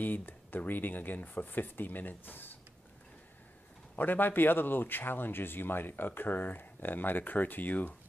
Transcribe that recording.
Read the reading again for 50 minutes. Or there might be other little challenges you might occur to you.